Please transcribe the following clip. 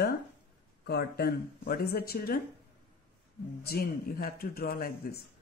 Cotton. What is that, children? Gin. You have to draw like this.